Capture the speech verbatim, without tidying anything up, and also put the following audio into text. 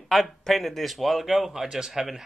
I painted this a while ago, I just haven't